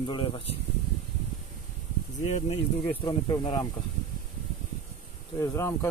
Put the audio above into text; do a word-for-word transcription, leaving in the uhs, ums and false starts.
Dolewać. Z jednej i z drugiej strony pełna ramka. To jest ramka.